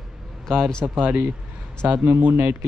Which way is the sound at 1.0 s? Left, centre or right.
Right.